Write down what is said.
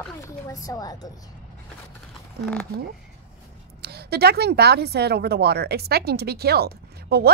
Why he was so ugly. The duckling bowed his head over the water, expecting to be killed. But what